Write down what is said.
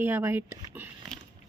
या व्हाईट.